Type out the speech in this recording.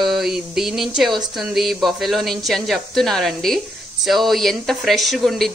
దీని నుంచే వస్తుంది, బఫెలో నుంచి అని చెప్తున్నారండి. సో ఎంత ఫ్రెష్గా ఉండిద్ది.